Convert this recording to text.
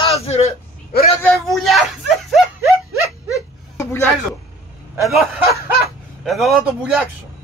Ρε, ρε δεν βουλιάζει. Το βουλιάξω. Εδώ θα το βουλιάξω.